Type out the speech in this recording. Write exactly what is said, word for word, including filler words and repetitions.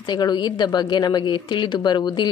ಇದ್ದ ಬಗ್ಗೆ ನಮಗೆ ತಿಳಿದು ಬರುವುದಿಲ್ಲ.